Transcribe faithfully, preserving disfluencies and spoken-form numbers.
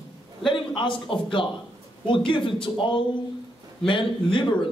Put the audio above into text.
Let him ask of God, who gives it to all men liberally.